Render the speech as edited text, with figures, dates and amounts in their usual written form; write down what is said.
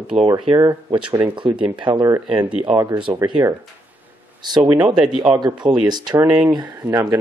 Blower here, which would include the impeller and the augers over here. So we know that the auger pulley is turning. Now I'm going